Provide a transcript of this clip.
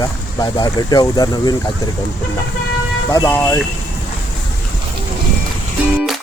Bye bye, भेटूया उद्या नवीन काहीतरी घेऊन पुन्हा. Bye bye.